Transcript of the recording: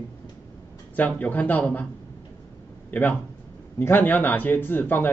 这样有看到了吗？有没有？你看你要哪些字放在。